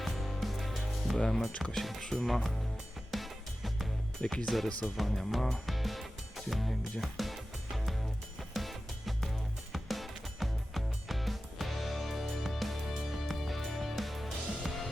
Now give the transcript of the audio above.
BMeczka się trzyma. Jakieś zarysowania ma. Gdzie nie gdzie.